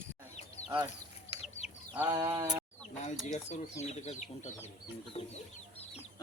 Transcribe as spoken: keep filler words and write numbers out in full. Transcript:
আয় আয় আয়। না, আমি জিজ্ঞাসা করবো সঙ্গীতের কাছে কোনটা ধরবো, সঙ্গীতের দেখি।